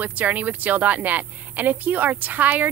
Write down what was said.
With journeywithjill.net. And if you are tired